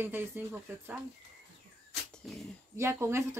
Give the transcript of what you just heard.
35 quetzales. Sí. Ya con eso.